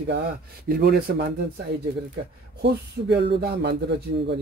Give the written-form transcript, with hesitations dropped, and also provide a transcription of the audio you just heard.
일본에서 만든 사이즈, 그러니까 호수별로 다 만들어진 거니까.